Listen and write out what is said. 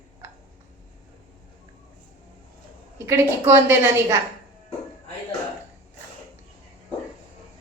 ಈ ಕಡೆ ಕಿಕ್ಕೋ ಅಂದೆ ನಾನೀಗ. ಆಯ್ತಲ್ಲ.